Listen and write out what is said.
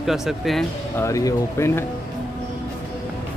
कर सकते हैं और ये ओपन है।